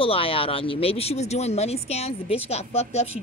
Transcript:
Eye out on you. Maybe she was doing money scams. The bitch got fucked up. She